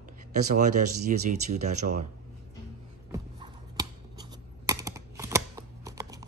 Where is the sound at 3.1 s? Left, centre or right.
Centre.